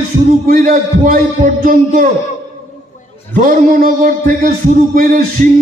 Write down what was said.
শুরু কইরা খোয়াই পর্যন্ত, ধর্মনগর থেকে শুরু কইরা।